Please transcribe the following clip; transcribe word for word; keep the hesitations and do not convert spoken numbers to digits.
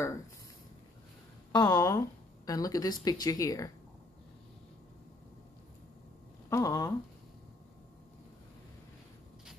Earth. Aw, and look at this picture here. Aw.